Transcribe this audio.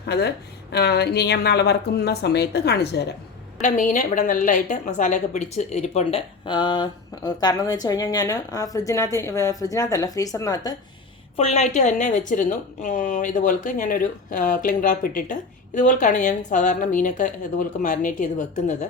അത് ഇനി ഞാൻ നാളെ വറക്കുന്ന സമയത്ത് കാണിച്ചു തരാം. ഇവിടെ മീൻ ഇവിടെ നല്ലതായിട്ട് മസാലയൊക്കെ പിടിച്ച് ഇരിപ്പുണ്ട്. കാരണം എന്ന് വെച്ച് കഴിഞ്ഞാൽ ഞാൻ ആ ഫ്രിഡ്ജിനകത്തല്ല ഫ്രീസറിനകത്ത് ഫുൾ നൈറ്റ് തന്നെ വെച്ചിരുന്നു. ഇതുപോലൊക്കെ ഞാനൊരു ക്ലിംഗ് റാപ്പ് ഇട്ടിട്ട് ഇതുപോൽക്കാണ് ഞാൻ സാധാരണ മീനൊക്കെ ഇതുപോലൊക്കെ മാരിനേറ്റ് ചെയ്ത് വെക്കുന്നത്.